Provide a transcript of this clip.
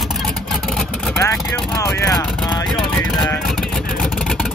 The vacuum? Oh yeah. You don't need that. We don't need that.